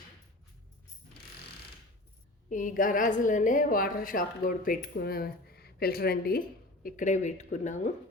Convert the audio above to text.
ఈ గరాజులోనే water shop కూడా పెట్టుకున్న ఫిల్టర్ అండి, ఇక్కడే పెట్టుకున్నాము.